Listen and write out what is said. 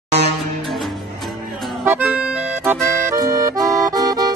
(no speech)